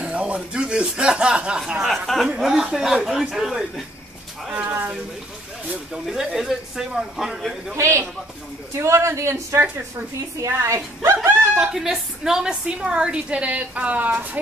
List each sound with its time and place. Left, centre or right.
0.0 s speech: right
1.8 s a man's voice: centre
2.2 s a woman's voice: centre
4.6 s speech: right
6.0 s a man's voice: centre
7.7 s a man's voice: right
11.5 s a woman's voice: centre; by 14.4 s right